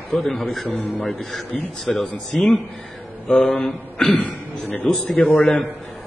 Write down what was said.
Den habe ich schon mal gespielt, 2007. Ist eine lustige Rolle.